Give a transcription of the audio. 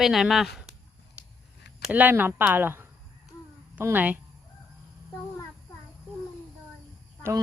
ไปไหนมา ไปไล่หมาป่าเหรอ ตรงไหน ตรงหมาป่าที่มันโดน ตรง